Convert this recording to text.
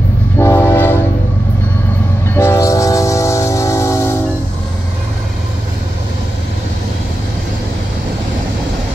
(no speech)